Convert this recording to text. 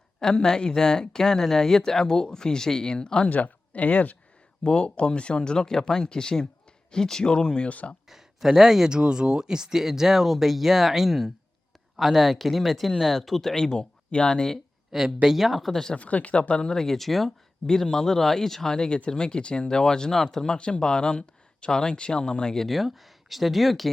Ama izâ kâne lâ yet'abu fî şeyin. Ancak eğer bu komisyonculuk yapan kişi hiç yorulmuyorsa, felâ yecuzu isti'caru beyyâ'in ala kelimetin la tut'ibu. Yani beyya arkadaşlar fıkıh kitaplarında da geçiyor. Bir malı raiç hale getirmek için, revacını artırmak için bağıran, çağıran kişi anlamına geliyor. İşte diyor ki